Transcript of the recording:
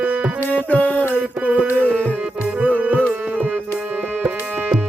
বিনয় করে।